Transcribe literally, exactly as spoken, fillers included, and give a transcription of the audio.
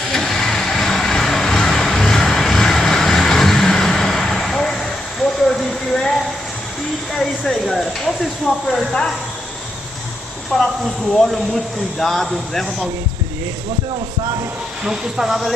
Então, motorzinho filé. E é isso aí, galera. Quando vocês for apertar o parafuso do óleo, muito cuidado, leva para alguém experiente. Se você não sabe, não custa nada.